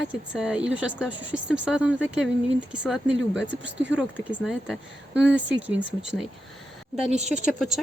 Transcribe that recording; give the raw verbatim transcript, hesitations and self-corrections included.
Це Ілюша сказав, що щось з цим салатом не таке, він, він такий салат не любить. Це просто огірок такий, знаєте, ну не настільки він смачний. Далі, що ще по